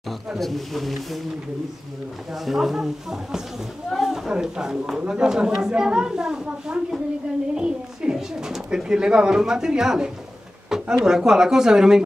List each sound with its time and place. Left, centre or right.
0.4 s speech: centre
2.3 s speech: centre
3.9 s a sound: centre
4.3 s speech: centre